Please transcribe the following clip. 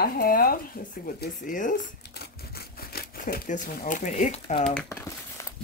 I have, let's see what this is. Cut this one open. It